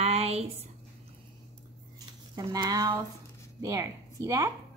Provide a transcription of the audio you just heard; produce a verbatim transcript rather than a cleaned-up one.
Eyes, the mouth, there, see that?